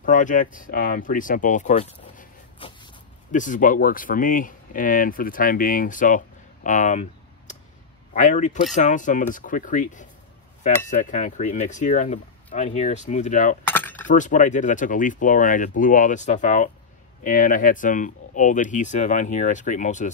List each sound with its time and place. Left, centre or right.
0.0 s speech: left
13.7 s coin: centre
14.0 s speech: left